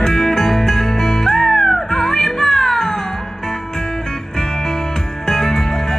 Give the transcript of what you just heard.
너무 예뻐.